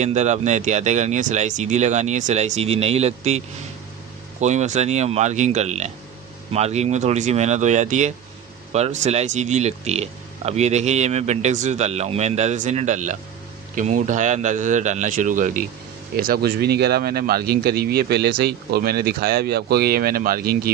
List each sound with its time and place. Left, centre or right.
0.0 s speech: right